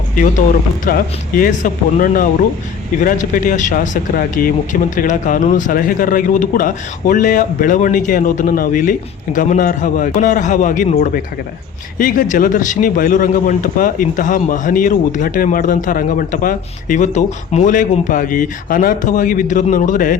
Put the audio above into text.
ಇವತ್ತು ಅವರ ಪುತ್ರ ಎಸ್ ಪೊನ್ನಣ್ಣ ಅವರು ವಿರಾಜಪೇಟೆಯ ಶಾಸಕರಾಗಿ, ಮುಖ್ಯಮಂತ್ರಿಗಳ ಕಾನೂನು ಸಲಹೆಗಾರರಾಗಿರುವುದು ಕೂಡ ಒಳ್ಳೆಯ ಬೆಳವಣಿಗೆ ಅನ್ನೋದನ್ನು ನಾವಿಲ್ಲಿ ಗಮನಾರ್ಹವಾಗಿ ನೋಡಬೇಕಾಗಿದೆ. ಈಗ ಜಲದರ್ಶಿನಿ ಬಯಲು ರಂಗಮಂಟಪ, ಇಂತಹ ಮಹನೀಯರು ಉದ್ಘಾಟನೆ ಮಾಡಿದಂಥ ರಂಗಮಂಟಪ ಇವತ್ತು ಮೂಲೆ ಗುಂಪಾಗಿ ಅನಾಥವಾಗಿ ಬಿದ್ದಿರೋದನ್ನ ನೋಡಿದ್ರೆ.